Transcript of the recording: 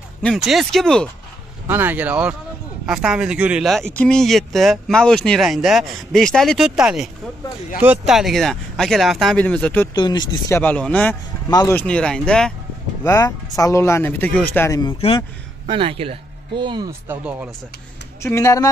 Nimcha eski bu? Mana akalar, avtomobilni ko'ringlar. 2007 молочный rangda, 5 talik, 4 talik. 4 taligidan. Akalar, avtomobilimizda 4 ta 13 diska baloni, молочный rangda va salonlarni bitta ko'rishlaring mumkin. Mana akalar, полностью xudo xolasa. Shu minarma.